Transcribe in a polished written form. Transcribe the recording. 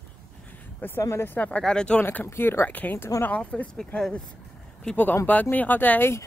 But some of the stuff I got to do on the computer, I can't do in the office because people going to bug me all day.